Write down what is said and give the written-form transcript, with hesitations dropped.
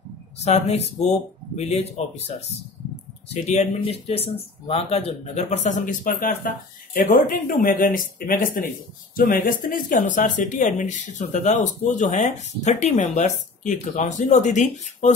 साथ में scope village officers, city administration, वहां का जो नगर प्रशासन किस प्रकार था। अकॉर्डिंग टू मेगस्थनीज, जो मेगस्थनीज के अनुसार सिटी एडमिनिस्ट्रेशन होता था उसको जो है 30 मेंबर्स की एक काउंसिल होती थी और।